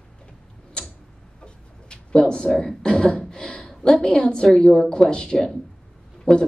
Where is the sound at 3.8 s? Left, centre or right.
Centre.